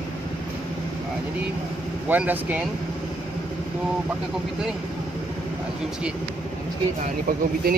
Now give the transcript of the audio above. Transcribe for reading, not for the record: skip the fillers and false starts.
Jadi Wan dah scan. So pakai komputer ni. Zoom sikit. Zoom sikit. Ni pakai komputer ni.